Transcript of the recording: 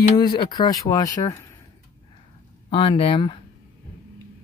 Use a crush washer on them.